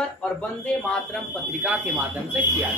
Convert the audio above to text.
और वंदे मातरम पत्रिका के माध्यम से किया।